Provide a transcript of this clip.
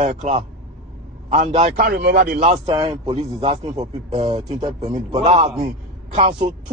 Car. And I can't remember the last time police is asking for tinted permit, because that has been cancelled.